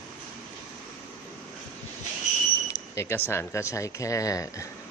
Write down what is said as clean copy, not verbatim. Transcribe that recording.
เอกสารก็ใช้แค่